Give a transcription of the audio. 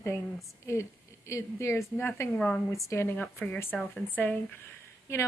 Things. There's nothing wrong with standing up for yourself and saying, you know,